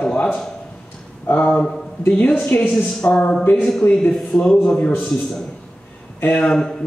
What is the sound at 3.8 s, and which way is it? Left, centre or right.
Speech, left.